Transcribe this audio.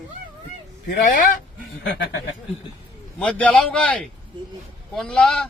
फिराया मध्याला काय कोणला?